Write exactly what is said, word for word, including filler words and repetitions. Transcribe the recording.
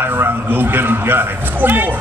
Around, go get 'em guy. One more.